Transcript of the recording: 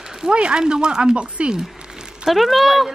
Why I'm the one unboxing? I don't know.